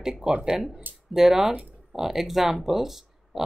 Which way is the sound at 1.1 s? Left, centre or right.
Centre.